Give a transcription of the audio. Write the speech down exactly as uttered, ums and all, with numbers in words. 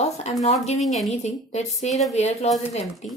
I'm not giving anything. Let's say the where clause is empty.